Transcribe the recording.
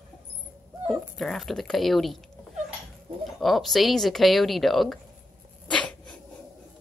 Oh, they're after the coyote. Oh, Sadie's a coyote dog.